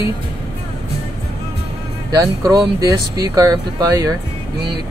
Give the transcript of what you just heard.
Yan, Chrome DSP car amplifier. Yung